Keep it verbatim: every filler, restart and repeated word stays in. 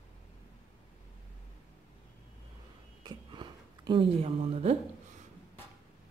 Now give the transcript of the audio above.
Okay, ഇനി ചെയ്യാൻ പോകുന്നത്.